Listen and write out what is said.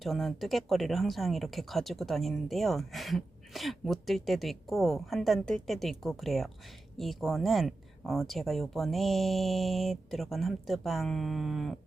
저는 뜨개거리를 항상 이렇게 가지고 다니는데요. 못 뜰 때도 있고 한 단 뜰 때도 있고 그래요. 이거는 제가 요번에 들어간 함뜨방.